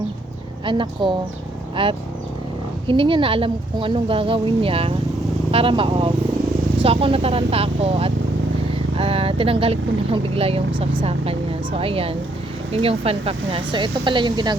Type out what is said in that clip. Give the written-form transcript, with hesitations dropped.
Anak ko at hindi niya na alam kung anong gagawin niya para ma-off. So ako nataranta ako at tinanggal ko na lang bigla yung saksakan niya. So ayan, yun yung fun fact niya. So ito pala yung ginagawa.